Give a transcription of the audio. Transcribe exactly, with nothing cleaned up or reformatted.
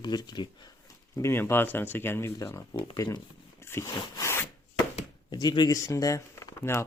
Geliyor. Bilmiyorum, bazılarınıza gelmeyebilir ama bu benim fikrim. Dil bilgisinde ne.